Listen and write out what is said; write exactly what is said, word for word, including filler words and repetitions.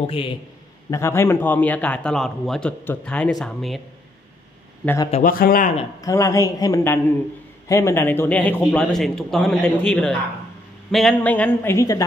เค นะครับให้มันพอมีอากาศตลอดหัวจดจดท้ายในสามเมตร นะครับแต่ว่าข้างล่างอ่ะข้างล่างให้ให้มันดันให้มันดันในตัวนี้ให้ครบร้อยเปอร์เซ็นต์ถูกต้องให้มันเต็มที่ไปเลย ไม่งั้นไม่งั้นไอ้ที่จะดัน